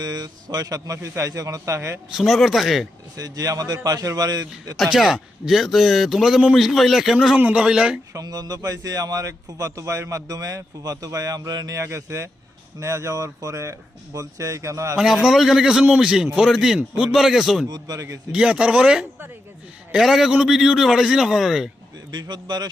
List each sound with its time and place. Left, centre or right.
0.0 s a man's voice: right
2.1 s a man's voice: centre
3.2 s a man's voice: right
4.8 s a man's voice: centre
7.3 s speech: right
7.6 s a man's voice: centre
8.1 s a man's voice: right
11.8 s speech: right
14.9 s a man's voice: centre
17.7 s speech: right
18.3 s a man's voice: centre
22.1 s a man's voice: right